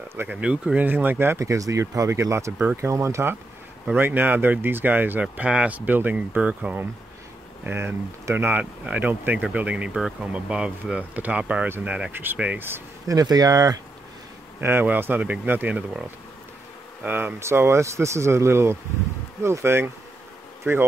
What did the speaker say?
like a nuke or anything like that, because you'd probably get lots of burr comb on top. But right now, these guys are past building burr comb, and they're not, I don't think they're building any burr comb above the top bars in that extra space. And if they are, well, it's not the end of the world. So this is a little thing, 3 holes.